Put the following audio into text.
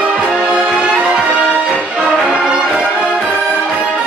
(no speech)